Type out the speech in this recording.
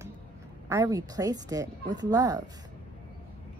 I replaced it with love.